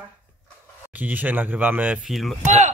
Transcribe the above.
Dzisiaj nagrywamy film.